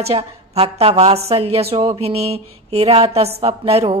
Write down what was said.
చ భక్తవాత్సల్యశోభిని కిరాతస్వప్నరూ.